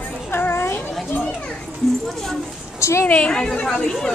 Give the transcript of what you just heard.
All right. Jeannie.